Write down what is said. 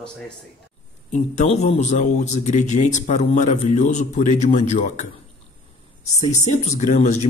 Nossa receita. Então vamos aos ingredientes para um maravilhoso purê de mandioca. 600 gramas de